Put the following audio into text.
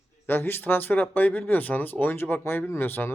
Ya hiç transfer yapmayı bilmiyorsanız, oyuncu bakmayı bilmiyorsanız.